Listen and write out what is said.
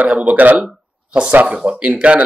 अबू बकर अल खस्साफ के कौल। इनका।